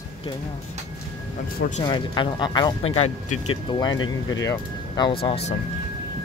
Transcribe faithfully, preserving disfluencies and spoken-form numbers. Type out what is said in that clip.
Getting off. Unfortunately, I, I don't. I don't think I did get the landing video. That was awesome.